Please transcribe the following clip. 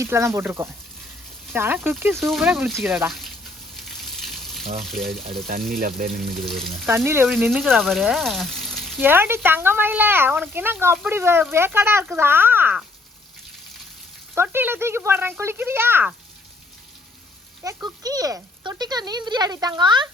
வீட்டில் தான் போட்டிருக்கோம். ஆனால் குக்கி சூப்பராக குளிச்சுக்கிறாடா. அப்படியே அது தண்ணியில் அப்படியே நின்றுக்குது பாருங்க. தண்ணியில் எப்படி நின்னுக்கிறா பாரு. ஏடி தங்கமயில, உனக்கு என்ன அப்படி வேக்காடா இருக்குதா? தொட்டியில தூக்கி போடுறேன், குளிக்கிறியா? ஏ குக்கி, தொட்டிக்குள்ள நீந்திரியாடி தங்கம்?